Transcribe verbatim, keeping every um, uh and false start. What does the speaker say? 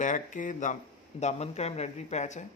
Back के दाम, दामन का एम्ब्रॉयडरी पैच है।